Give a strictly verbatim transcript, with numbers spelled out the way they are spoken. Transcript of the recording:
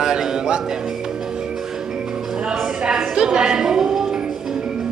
Ligne droite. Alors c'est parti pour l'anneau.